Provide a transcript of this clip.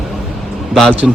దాల్చిన.